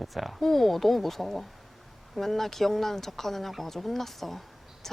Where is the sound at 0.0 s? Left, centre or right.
Centre.